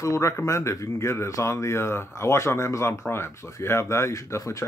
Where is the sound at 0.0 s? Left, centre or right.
Left.